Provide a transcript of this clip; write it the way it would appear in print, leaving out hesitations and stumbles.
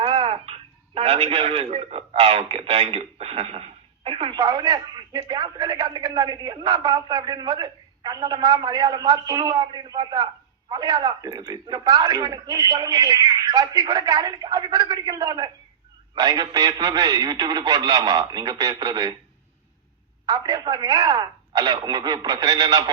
நான் நீங்க okay, thank you. பவுனே, நீ பேசுறதுல கண்டுக்கிறேன். இது என்ன பாஷை அப்படின்னு போது கன்னடமா மலையாளமா துளுவா அப்படின்னு பார்த்தா மலையாளம். இங்க பாருங்க, தூள் கிளம்புது. பசி கூட காலையில காபி கூட குடிக்கல நானு. நான் இங்க பேசுனது யூடியூப்ல போடலாமா? நீங்க பேசுறது? அப்படியா சாமியா? அல்ல, உங்களுக்கு பிரச்சனை இல்லைன்னா.